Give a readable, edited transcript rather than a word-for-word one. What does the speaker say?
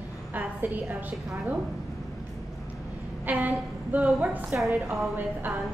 City of Chicago. And the work started all with